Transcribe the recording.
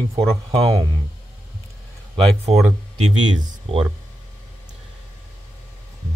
For a home, like for TVs or.